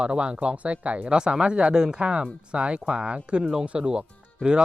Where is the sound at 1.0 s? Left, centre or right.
Right.